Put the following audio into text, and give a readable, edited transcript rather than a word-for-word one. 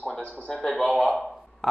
50% é igual a.